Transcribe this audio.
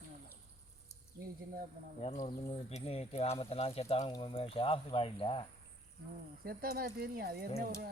மீன் சின்னதாக போனாலும். 200 மீன் பின்னு ஆமத்தெல்லாம் செத்தாலும் ஆஃபீஸ் வாழில்ல. செத்தா தான் தெரியும். அது ஏற்கனவே ஒரு.